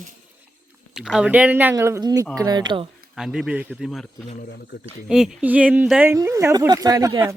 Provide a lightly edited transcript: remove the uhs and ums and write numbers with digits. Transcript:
അവിടെയാണ് ഞങ്ങൾ നിക്കണത് കേട്ടോ. എന്റെ ബേക്കത്തി മരത്തുനിന്നാണ് ഒരാൾ കെട്ടി. എന്തായാലും ഞാൻ പിടിച്ചാണ്.